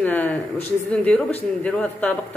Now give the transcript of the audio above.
واش نزيدو نديرو باش نديرو هذا الطبق.